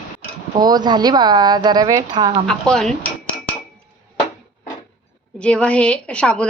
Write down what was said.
हो झाली बाळा, जरा वेळ थांब. आपण जेव्हा हे साबुदाणा.